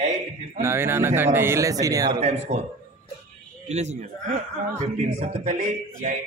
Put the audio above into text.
Naveen అన్న కంటే వీళ్ళే senior. Time score. వీళ్ళే సీనియర్. 15 Sathupalli, 8.